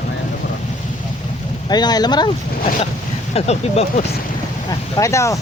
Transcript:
Ayun na nga yung lamarang. Alam ko yung bangus. Ah, pakita mo.